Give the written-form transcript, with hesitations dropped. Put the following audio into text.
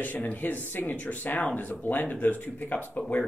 And his signature sound is a blend of those two pickups, but where